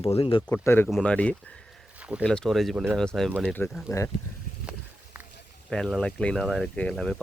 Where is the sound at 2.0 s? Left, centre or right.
Right.